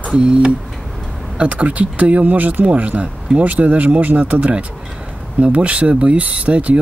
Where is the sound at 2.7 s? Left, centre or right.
Right.